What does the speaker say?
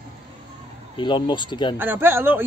Elon Musk again. And I bet a lot of